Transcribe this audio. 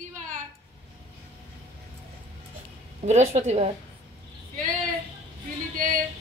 বৃহস্পতিবার।